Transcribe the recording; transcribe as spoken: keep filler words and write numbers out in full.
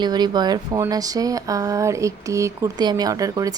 Delivery বয়ের phone আসে আর একটি কুর্তি আমি অর্ডার করেছি।